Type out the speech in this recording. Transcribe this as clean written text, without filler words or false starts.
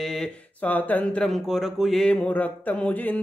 స్వాతంత్రం కొరకు ఏమో రక్తము.